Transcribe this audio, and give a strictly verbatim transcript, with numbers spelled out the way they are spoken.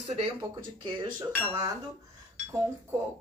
Misturei um pouco de queijo ralado com coco.